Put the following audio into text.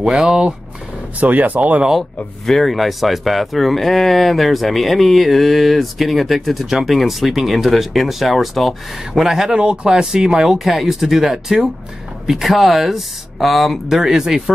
Well. So yes, all in all, a very nice sized bathroom. And there's Emmy. Emmy is getting addicted to jumping and sleeping in the shower stall. When I had an old Class C, my old cat used to do that too, because there is a